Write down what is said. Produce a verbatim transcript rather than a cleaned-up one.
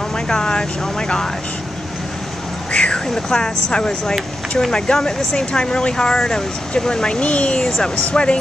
Oh my gosh, oh my gosh. In the class, I was like chewing my gum at the same time really hard. I was jiggling my knees, I was sweating.